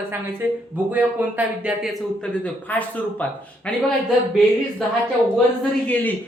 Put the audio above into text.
सांगायचे. बघूया कोणता विद्यार्थी याचं उत्तर देतोय फास्ट स्वरूपात. आणि बघा, जर बेरीज 10च्या वर जरी गेली.